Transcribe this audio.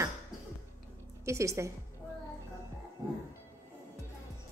¿Qué hiciste?